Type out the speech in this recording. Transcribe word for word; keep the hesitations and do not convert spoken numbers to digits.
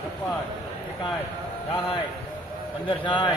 છપ્પન, એકાઠ, સાઠ, પંદર સાઠ.